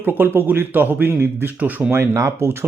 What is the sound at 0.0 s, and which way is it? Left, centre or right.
Speech, right.